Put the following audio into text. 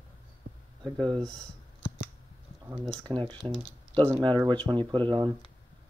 That goes on this connection. Doesn't matter which one you put it on.